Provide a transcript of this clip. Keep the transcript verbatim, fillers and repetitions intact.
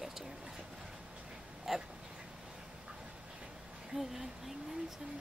Guys to hear my sing. Ever. Because I'm playing them some.